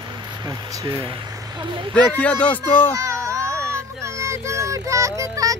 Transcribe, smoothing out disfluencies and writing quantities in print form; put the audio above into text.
अच्छा देखिए दोस्तों।